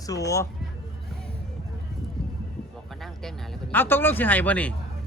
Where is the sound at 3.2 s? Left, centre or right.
Centre.